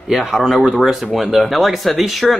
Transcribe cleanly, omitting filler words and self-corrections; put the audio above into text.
Yeah, I don't know where the rest of it went though. Now, like I said, these shrimp,